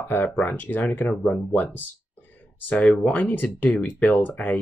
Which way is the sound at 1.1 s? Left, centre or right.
Centre.